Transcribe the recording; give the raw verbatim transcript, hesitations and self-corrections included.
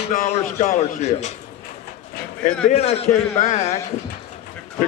Dollar scholarship. And then I came back to